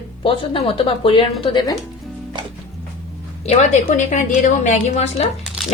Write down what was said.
পছন্দ মতো বা পরিমাণ মতো দেবেন। এবার দেখুন এখানে দিয়ে দেবো ম্যাগি মশলা।